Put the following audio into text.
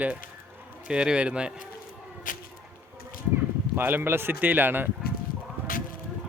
കയറി വരുന്നത്. പാലമ്പള സിറ്റിയിലാണ്.